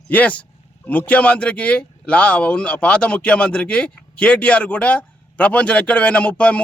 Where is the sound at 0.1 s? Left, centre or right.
Centre.